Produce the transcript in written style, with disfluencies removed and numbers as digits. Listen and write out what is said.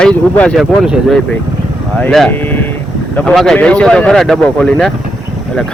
ઊભા છે, કોણ છે જોઈ ભાઈ? લે. આમાં કઈ જઈશે તો ખરા ડબ્બો ખોલીને એટલે.